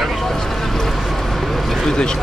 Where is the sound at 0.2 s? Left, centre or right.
Centre.